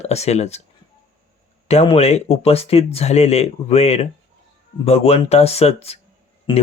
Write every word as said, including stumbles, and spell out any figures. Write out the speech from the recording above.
असेलच. त्यामुळे उपस्थित झालेले वैर भगवंतासच.